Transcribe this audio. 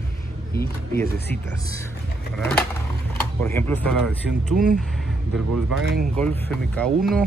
Y piececitas, ¿verdad? Por ejemplo, está la versión Tune del Volkswagen Golf MK1.